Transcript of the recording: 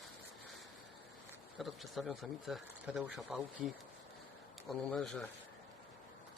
Teraz przedstawiam samicę Tadeusza Pałki o numerze.